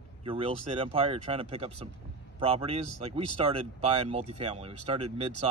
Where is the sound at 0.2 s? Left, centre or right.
Centre.